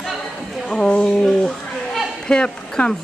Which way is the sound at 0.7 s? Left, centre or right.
Centre.